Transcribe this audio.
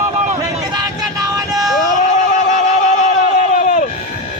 ठेकेदाराच्या नावानं.